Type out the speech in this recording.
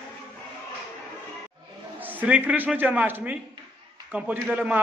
Shri Krishna Janmashtami composite.